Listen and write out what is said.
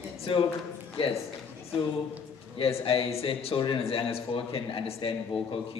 So, yes, I said children as young as 4 can understand vocal cues.